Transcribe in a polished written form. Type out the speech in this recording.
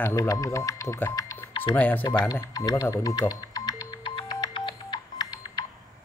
Hàng lâu lắm rồi các bạn, thông cảm. Số này em sẽ bán này nếu bác nào có nhu cầu.